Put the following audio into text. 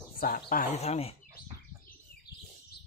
สระปลาอยู่ทางนี้